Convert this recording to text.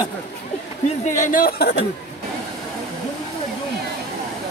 फिल्ती।